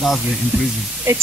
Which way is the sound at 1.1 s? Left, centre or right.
Right.